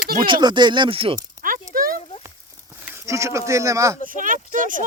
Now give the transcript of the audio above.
Bu çıtlık değil mi şu? Attım. Şu çıtlık değil mi ha? Şu attım şu.